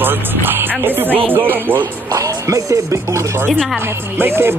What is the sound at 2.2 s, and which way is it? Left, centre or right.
Speech, right.